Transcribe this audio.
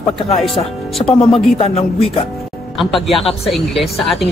Pagkakaisa sa pamamagitan ng wika. Ang pagyakap sa Ingles sa ating